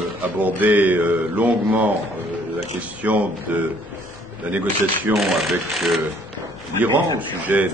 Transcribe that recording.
Abordé longuement la question de la négociation avec l'Iran au sujet.